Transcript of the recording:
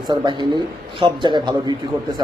Answer বাহিনী সব জায়গায় ভালো ডিউটি করতেছে।